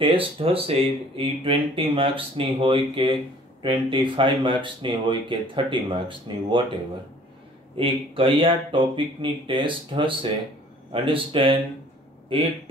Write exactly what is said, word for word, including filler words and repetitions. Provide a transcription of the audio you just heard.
Test હશે એ twenty માર્ક્સની હોય કે ટ્વેન્ટી ફાઇવ માર્ક્સની હોય કે થર્ટી માર્ક્સની, વોટ એવર, એ કયા ટોપિકની ટેસ્ટ હશે, અન્ડરસ્ટેન્ડ? એ.